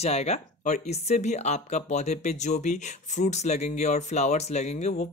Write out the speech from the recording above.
जाएगा और इससे भी आपका पौधे पे जो भी फ्रूट्स लगेंगे और फ्लावर्स लगेंगे वो।